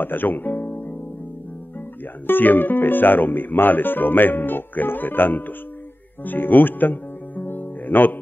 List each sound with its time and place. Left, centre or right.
0.0 s music: left
2.2 s speech: left
6.2 s music: left